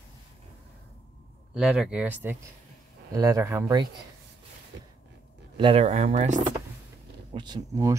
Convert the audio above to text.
Leather gear stick, leather handbrake, leather armrest with some more.